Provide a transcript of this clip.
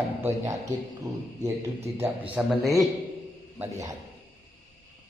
Penyakitku, yaitu tidak bisa melihat.